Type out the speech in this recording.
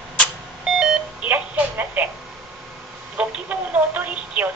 いらっしゃいませ。ご希望のお取引を。